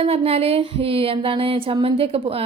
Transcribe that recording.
എന്ന് പറഞ്ഞാൽ ഈ എന്താണ് ചമ്മന്തിയൊക്കെ.